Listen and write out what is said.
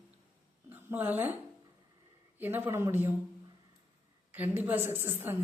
நம்மளால் என்ன பண்ண முடியும்? கண்டிப்பாக சக்ஸஸ் தாங்க.